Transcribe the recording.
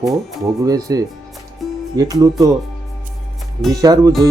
ભોગવે છે. એટલું તો વિચારવું જોઈએ.